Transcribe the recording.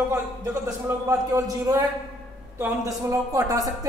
देखो दशमलव के बाद केवल 0 है तो हम दशमलव को हटा सकते।